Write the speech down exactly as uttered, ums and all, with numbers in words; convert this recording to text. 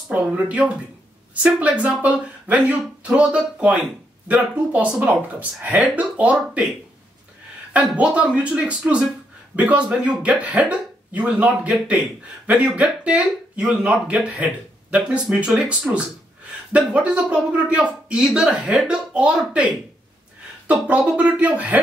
Probability of B. Simple example, when you throw the coin, there are two possible outcomes, head or tail. And both are mutually exclusive, because when you get head, you will not get tail. When you get tail, you will not get head. That means mutually exclusive. Then what is the probability of either head or tail? The probability of head